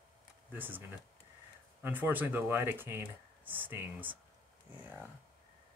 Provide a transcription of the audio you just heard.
This is gonna... Unfortunately, the lidocaine stings. Yeah.